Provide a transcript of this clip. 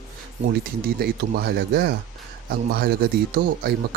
Ngunit hindi na ito mahalaga. Ang mahalaga dito ay